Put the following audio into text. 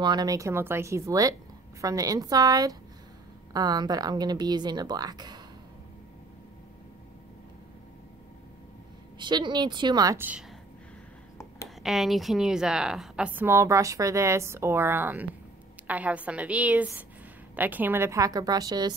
Want to make him look like he's lit from the inside, but I'm going to be using the black. Shouldn't need too much. And you can use a small brush for this, or I have some of these that came with a pack of brushes.